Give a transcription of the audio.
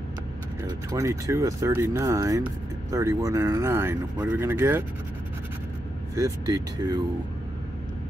Got a 22, a 39, 31, and a 9. What are we going to get? 52.